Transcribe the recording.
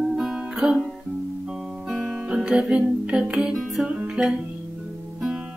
Kommt und der Winter geht zugleich.